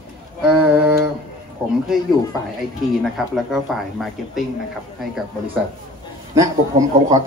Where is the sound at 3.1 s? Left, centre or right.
Centre.